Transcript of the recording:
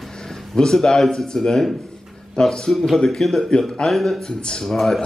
וואס איז די עצה צו דעם? דארפסט זאגן פאר די קינדער, איר האט איינע פון צוויי.